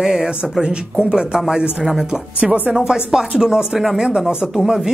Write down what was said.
É essa, pra gente completar mais esse treinamento lá. Se você não faz parte do nosso treinamento, da nossa turma VIP,